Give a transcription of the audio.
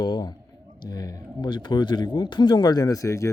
예, 한 번씩 보여드리고 품종 관련해서 얘기해.